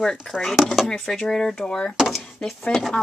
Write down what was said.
Work great in the refrigerator door. They fit on.